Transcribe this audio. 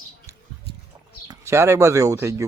ચારે બાજુ એવું થઈ ગયું.